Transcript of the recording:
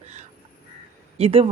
ഇത്.